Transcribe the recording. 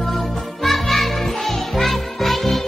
(no speech)